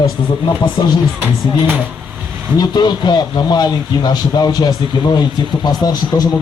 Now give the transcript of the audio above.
Что на пассажирские сиденья не только маленькие наши, да, участники, но и те, кто постарше, тоже могут.